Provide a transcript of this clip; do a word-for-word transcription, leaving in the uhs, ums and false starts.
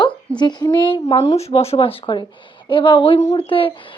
যেখানে মানুষ বসবাস করে। এবার ওই মুহূর্তে।